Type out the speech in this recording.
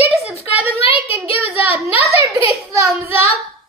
Sure to subscribe and like and give us another big thumbs up.